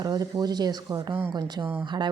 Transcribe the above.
రోజు పూజ చేసుకోవటం కొంచెం.